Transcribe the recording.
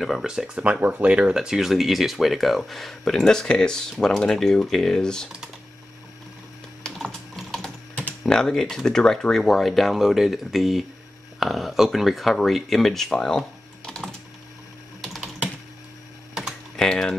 November 6th. It might work later. That's usually the easiest way to go. But in this case, what I'm going to do is navigate to the directory where I downloaded the OpenRecovery image file. And